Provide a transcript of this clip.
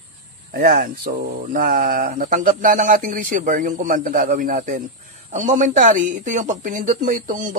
Ayan, so natanggap na ng ating receiver yung command na gagawin natin. Ang momentary, ito yung pag pinindot mo itong